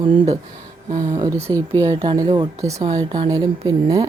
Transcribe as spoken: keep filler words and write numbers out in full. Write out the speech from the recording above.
ഉണ്ട്. ഒരു C P ആയിട്ടാണേലും ഓട്ടിസമായിട്ടാണേലും പിന്നെ.